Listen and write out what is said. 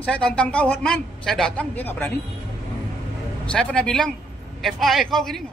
Saya tantang kau Hotman, saya datang dia nggak berani. Saya pernah bilang FA, kau gini.